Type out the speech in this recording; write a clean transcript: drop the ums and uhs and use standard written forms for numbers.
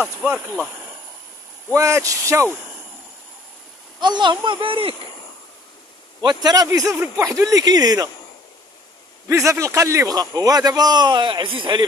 تبارك الله. واد شفشاون، اللهم بارك. والترى بزاف بوحدو اللي كاين هنا، بزاف ألقى اللي بغا. هو دابا عزيز عليه.